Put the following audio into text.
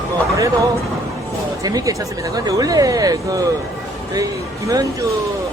그래도 재밌게 쳤습니다. 근데 원래 저희 김현주.